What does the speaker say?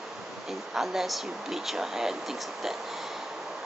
Unless you bleach your hair and things like that.